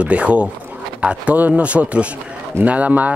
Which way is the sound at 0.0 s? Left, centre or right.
Right.